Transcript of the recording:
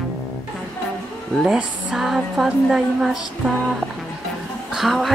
レッサーパンダいました。かわ